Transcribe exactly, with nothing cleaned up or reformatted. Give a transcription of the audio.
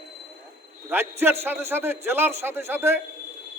রাজ্যের সাথে সাথে, জেলার সাথে সাথে।